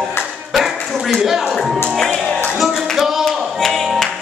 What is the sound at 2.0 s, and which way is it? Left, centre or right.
Music, centre.